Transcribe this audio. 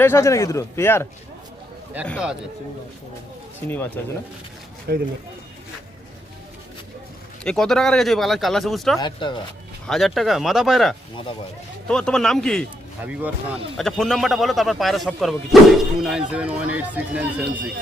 Fresh আছে নাকি দুটো পেয়ার? একটা আছে। চিনি বাচ্চা আছে না? এ কত টাকা রেখেছে কালা কালা সবুজটা? 1000 টাকা। 1000 টাকা। মাদা পায়রা? মাথা পায়রা। তোমার নাম কি? হাবিবর খান। আচ্ছা, ফোন নাম্বারটা বলো, তারপর পায়রা সব করবো কিছু। 6297186976।